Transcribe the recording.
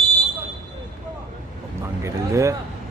Ondan gerildi.